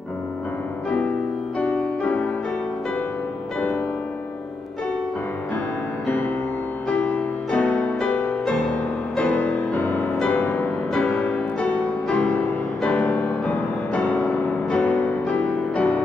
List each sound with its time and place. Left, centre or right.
0.8 s music: centre
6.0 s music: left
6.9 s music: centre
10.9 s music: centre